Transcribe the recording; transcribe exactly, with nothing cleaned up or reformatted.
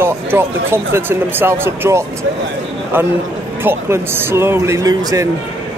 Dropped, the confidence in themselves have dropped, and Coghlan slowly losing.